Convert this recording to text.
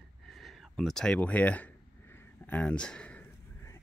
On the table here, and